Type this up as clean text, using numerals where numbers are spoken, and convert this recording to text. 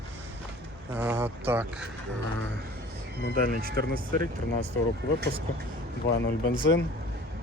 Так, модельний 14 рік, 13 року випуску, 2.0 бензин.